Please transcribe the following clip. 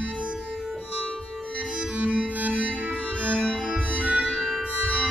(no speech)